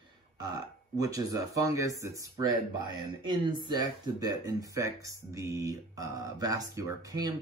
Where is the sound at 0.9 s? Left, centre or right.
Centre.